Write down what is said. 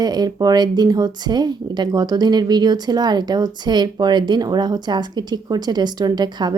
এর পরের দিন হচ্ছে, এটা গত দিনের ভিডিও ছিল, আর এটা হচ্ছে এর পরের দিন। ওরা হচ্ছে আজকে ঠিক করছে রেস্টুরেন্টে খাবে।